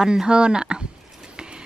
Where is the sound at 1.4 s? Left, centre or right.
Right.